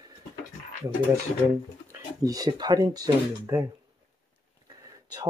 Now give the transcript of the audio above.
여기가 지금 28인치였는데.